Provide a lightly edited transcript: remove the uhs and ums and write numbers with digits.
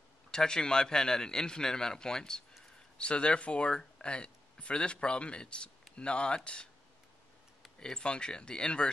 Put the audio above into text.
Touching my pen at an infinite amount of points. So therefore, for this problem, it's not a function. The inverse.